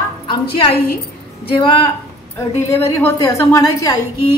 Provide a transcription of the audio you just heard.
आमची आई जेव्हा डिलेवरी होते असं म्हणायची आई की.